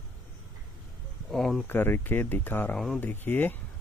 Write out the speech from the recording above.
On करके दिखा रहा हूँ, देखिए।